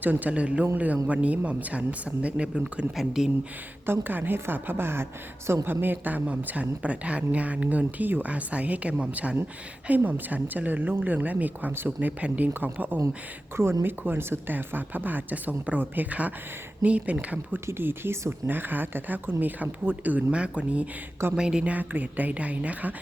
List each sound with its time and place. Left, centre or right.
0.0 s speech: right
2.9 s speech: centre
3.8 s a woman's voice: right
11.7 s a woman's voice: right
11.9 s speech: right
13.6 s speech: right
14.0 s a woman's voice: right
17.7 s a woman's voice: right
20.3 s speech: right
21.7 s speech: right